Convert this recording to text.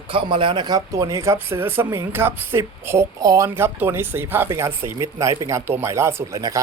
เข้ามาแล้วนะครับ ตัวนี้ครับเสือสมิงครับ 16 ออนครับ ตัวนี้สีผ้าเป็นงานสี midnight เป็นงานตัวใหม่ล่าสุดเลยนะครับ